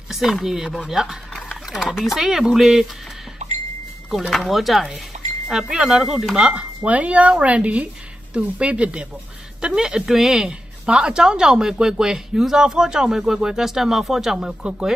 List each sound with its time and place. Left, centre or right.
0.1 s a woman's voice: centre
1.5 s a sound: centre
1.9 s a woman's voice: centre
4.3 s a woman's voice: centre
6.3 s a woman's voice: centre